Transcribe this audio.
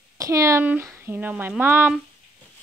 Kim, you know, my mom.